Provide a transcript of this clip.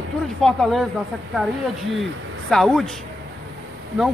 Prefeitura de Fortaleza, na Secretaria de Saúde, não.